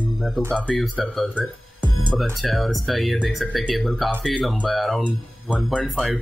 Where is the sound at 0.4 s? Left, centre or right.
Centre.